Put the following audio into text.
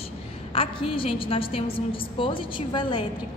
Aqui, gente, nós temos um dispositivo elétrico.